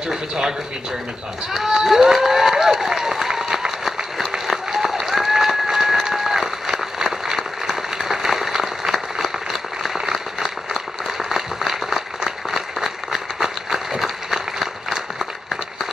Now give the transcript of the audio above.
Director of Photography, Jeremy Cox, please.